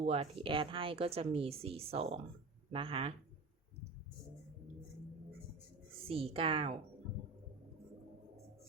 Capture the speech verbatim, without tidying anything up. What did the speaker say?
วที่แอดให้ก็จะมีสี่สองนะคะ สี่เก้า